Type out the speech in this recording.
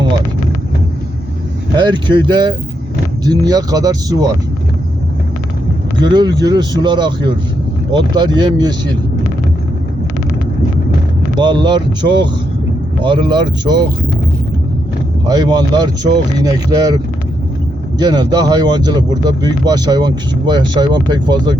Var. Her köyde dünya kadar su var. Gürül gürül sular akıyor. Otlar yemyeşil. Ballar çok, arılar çok, hayvanlar çok, inekler. Genelde hayvancılık burada. Büyükbaş hayvan, küçükbaş hayvan pek fazla.